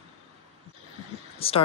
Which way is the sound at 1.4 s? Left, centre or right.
Centre.